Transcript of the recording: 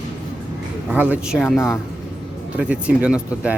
Галичина 37,99.